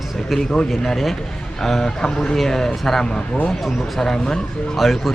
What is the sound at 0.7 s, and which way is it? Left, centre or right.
Speech, centre.